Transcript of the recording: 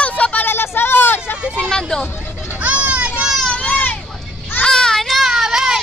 Aplauso para el asador, ya estoy filmando. ¡Anabel! ¡Anabel!